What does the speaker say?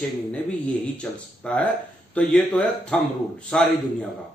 6 महीने भी यही चल सकता है। तो ये तो है थंब रूल सारी दुनिया का।